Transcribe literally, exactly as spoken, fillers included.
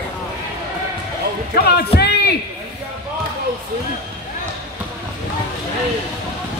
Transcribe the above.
Come on, C!